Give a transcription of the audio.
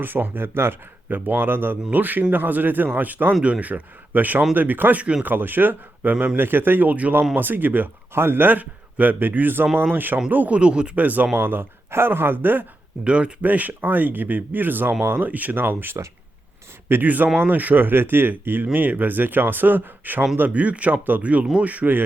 Sohbetler ve bu arada Nurşinli Hazret'in hacdan dönüşü ve Şam'da birkaç gün kalışı ve memlekete yolculanması gibi haller ve Bediüzzaman'ın Şam'da okuduğu hutbe zamanı herhalde 4-5 ay gibi bir zamanı içine almışlar. Bediüzzaman'ın şöhreti, ilmi ve zekası Şam'da büyük çapta duyulmuş ve